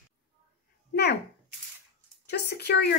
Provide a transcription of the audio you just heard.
Now, just secure your